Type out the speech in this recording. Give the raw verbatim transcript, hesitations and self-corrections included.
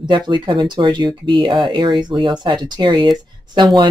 Definitely coming towards you. It could be uh, Aries, Leo, Sagittarius. Someone.